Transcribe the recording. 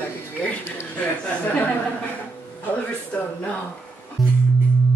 That'd be weird. Oliver Stone, no.